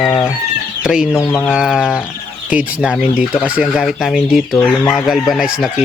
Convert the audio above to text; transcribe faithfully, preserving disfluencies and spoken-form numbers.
Train ng mga cage namin dito kasi ang gamit namin dito yung mga galvanized na cage.